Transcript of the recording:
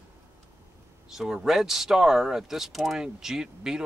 So a red star at this point, Beetle.